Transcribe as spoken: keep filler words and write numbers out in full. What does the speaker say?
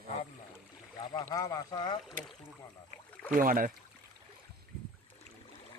যাবা হাফ, আসা হাফ, পুরো মার্ডার। পুরো মার্ডার।